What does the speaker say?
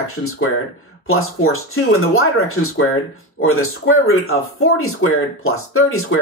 Direction squared, plus force 2 in the y direction squared, or the square root of 40 squared plus 30 squared.